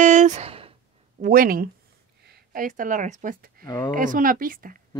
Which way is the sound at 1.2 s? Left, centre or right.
Right.